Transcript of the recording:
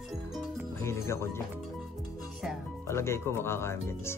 Mahilig ako dyan. Isa. Palagay ko makakain dyan isa.